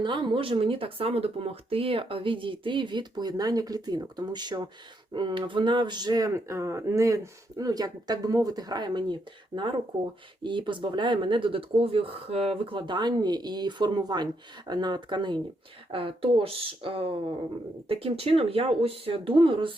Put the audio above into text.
Вона може мені так само допомогти відійти від поєднання клітинок, тому що вона вже не, ну, як так би мовити, грає мені на руку і позбавляє мене додаткових викладань і формувань на тканині. Тож, таким чином, я ось думаю.